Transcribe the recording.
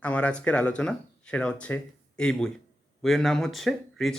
আমার আজকের আলোচনা, সেটা হচ্ছে এই বই। বইয়ের নাম হচ্ছে রিচ।